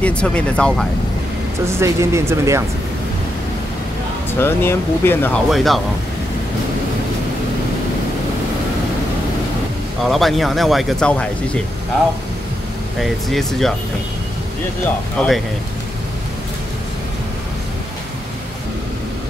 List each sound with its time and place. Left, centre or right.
0.0 s speech: centre
1.8 s speech: centre
4.4 s speech: centre
10.0 s speech: centre
13.0 s speech: centre
15.2 s speech: centre